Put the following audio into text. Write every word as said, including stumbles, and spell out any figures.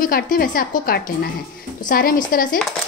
भी काटते हैं वैसे आपको काट लेना है। तो सारे हम इस तरह से।